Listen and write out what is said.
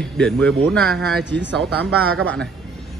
Biển 14A29683 các bạn này.